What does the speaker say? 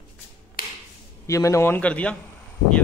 ये मैंने ऑन कर दिया, ये।